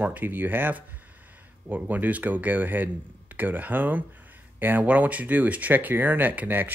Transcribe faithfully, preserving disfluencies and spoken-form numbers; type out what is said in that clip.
Smart T V you have. What we're gonna do is go, go ahead and go to home. And what I want you to do is check your internet connection.